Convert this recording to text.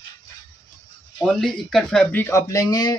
Only ikat fabric आप लेंगे।